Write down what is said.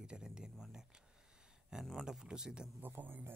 Leader in the environment, and wonderful to see them performing.